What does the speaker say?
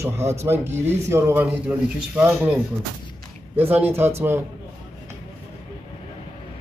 حتما گریز یا روغن هیدرولیکیش فرق نمی‌کنه، بزنید حتما.